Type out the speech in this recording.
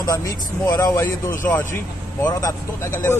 Da Mix, moral aí do Jorginho, moral da toda a galera.